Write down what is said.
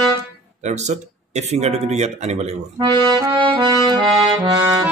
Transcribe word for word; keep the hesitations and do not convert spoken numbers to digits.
তাৰপিছত এই ফিংগাৰটো কিন্তু ইয়াত আনিব লাগিব।